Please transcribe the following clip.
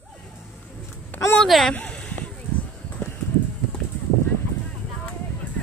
I'm okay.